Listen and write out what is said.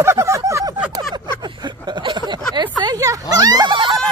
Es ella. Ah, no.